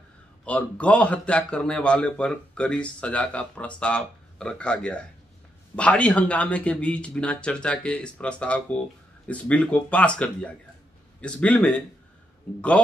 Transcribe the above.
और गौ हत्या करने वाले पर कड़ी सजा का प्रस्ताव रखा गया है। भारी हंगामे के बीच बिना चर्चा के इस प्रस्ताव को, इस बिल को पास कर दिया गया। इस बिल में गौ